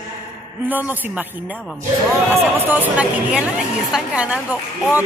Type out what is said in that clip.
No nos imaginábamos, ¿no? Hacemos todos una quiniela y están ganando.